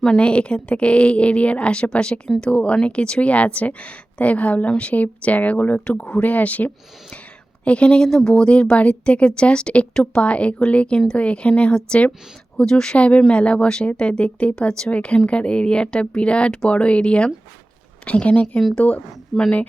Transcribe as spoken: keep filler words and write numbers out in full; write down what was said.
মানে এখান থেকে এই এরিয়ার আশেপাশে কিন্তু অনেক কিছুই আছে, তাই ভাবলাম সেই জায়গাগুলো একটু ঘুরে আসি। এখানে কিন্তু বৌদির বাড়ির থেকে জাস্ট একটু পা এগোলেই কিন্তু এখানে হচ্ছে হুজুর সাহেবের মেলা বসে। তাই দেখতেই পাচ্ছ এখানকার এরিয়াটা বিরাট বড় এরিয়া। এখানে কিন্তু মানে।